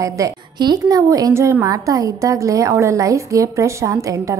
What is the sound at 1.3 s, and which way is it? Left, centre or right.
A woman's voice, right.